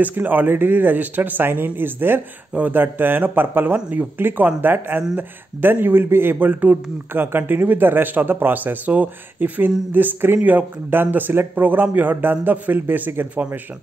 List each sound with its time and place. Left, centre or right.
0.0 s a man's voice: right